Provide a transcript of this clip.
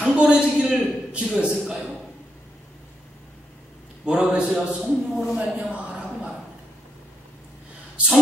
강건해지기를 기도했을까요? 뭐라고 그랬어요? 성령으로 말미암아라고 말합니다.